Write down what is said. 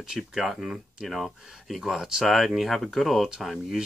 you've gotten, you know, and you go outside and you have a good old time.